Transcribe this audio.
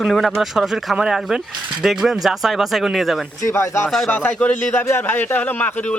নেবেন আপনারা সরাসরি খামারে আসবেন, দেখবেন, যাচাই বাছাই করে নিয়ে যাবেন। জি ভাই, যাচাই বাছাই করে নিয়ে যাবি। আর ভাই এটা হলো মাকড়ি।